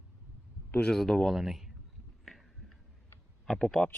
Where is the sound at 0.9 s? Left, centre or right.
Centre.